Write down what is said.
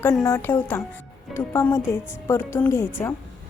न ठेवता तुपामध्येच परतून घ्यायचं.